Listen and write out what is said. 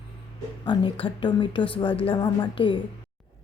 અને ખટ્ટો મીઠો સ્વાદ લાવવા માટે.